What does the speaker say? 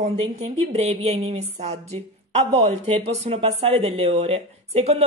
In tempi brevi ai miei messaggi. A volte possono passare delle ore. Secondo